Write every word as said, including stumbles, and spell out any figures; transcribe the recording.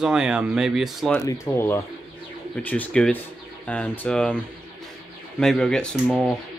I am, maybe a slightly taller, which is good. And um, maybe I'll get some more.